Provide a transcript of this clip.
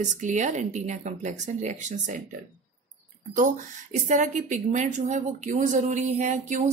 Is clear, antenna complex and reaction center. तो इस तरह की पिगमेंट जो है वो क्यों जरूरी है, क्यों